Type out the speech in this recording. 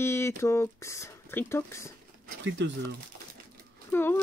Tritox. Tritox. Tritosaure. Oh.